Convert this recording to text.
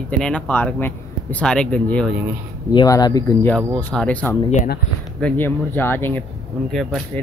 जितने ना पार्क में ये सारे गंजे हो जाएंगे, ये वाला भी गंजा, वो सारे सामने जो है ना गंजे मुरझा जाएंगे उनके ऊपर। फिर।